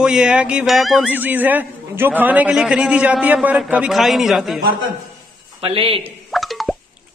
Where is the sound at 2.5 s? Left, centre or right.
Centre.